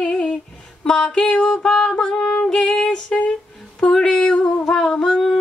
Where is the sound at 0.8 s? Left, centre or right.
Centre.